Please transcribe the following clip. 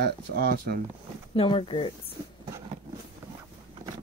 That's awesome. No more grits.